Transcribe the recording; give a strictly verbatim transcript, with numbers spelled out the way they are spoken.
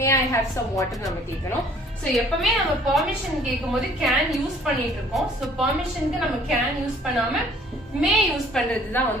I have some water நம்ம கேட்கணும். So எப்பவுமே நம்ம பெர்மிஷன் கேட்கும் போது can use பண்ணிட்டு இருக்கோம். ஸோ பெர்மிஷனுக்கு நம்ம can use பண்ணாம மே யூஸ் பண்றது தான் வந்து.